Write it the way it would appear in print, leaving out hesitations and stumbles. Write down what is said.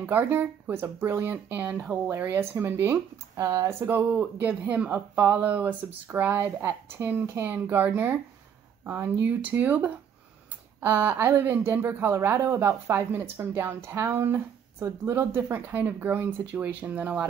Gardener, who is a brilliant and hilarious human being. So go give him a follow, a subscribe at Tincan Gardener on YouTube. I live in Denver, Colorado, about 5 minutes from downtown. It's a little different kind of growing situation than a lot